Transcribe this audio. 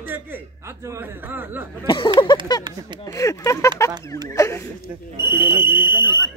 पास दिने।